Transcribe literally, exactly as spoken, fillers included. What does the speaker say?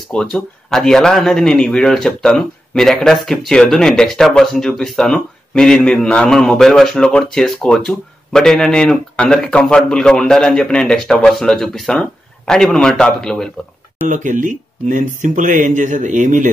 చేసుకోవచ్చు. అది ఎలా అనేది నేను ఈ వీడియోలో చెప్తాను, మీరు ఎక్కడా స్కిప్ చేయొద్దు. నేను డెస్క్టాప్ వర్షన్ చూపిస్తాను, మీరు ఇది మీరు నార్మల్ మొబైల్ వర్షన్లో కూడా చేసుకోవచ్చు. బట్ ఏంటంటే నేను అందరికీ కంఫర్టబుల్గా ఉండాలని చెప్పి నేను డెస్క్టాప్ వర్షన్లో చూపిస్తాను. అండ్ ఇప్పుడు మన టాపిక్లో వెళ్ళిపోదాం. లోకి వెళ్ళి నేను సింపుల్గా ఏం చేసేది ఏమీ లేదు.